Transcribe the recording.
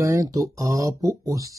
तो आप उस।